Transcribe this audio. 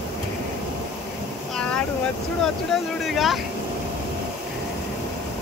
ఆడు వచ్చుడు వచ్చుడే చూడు ఇక.